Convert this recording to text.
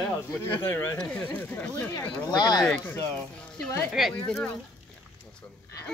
What you say, right? We're live, so. Do what? Okay.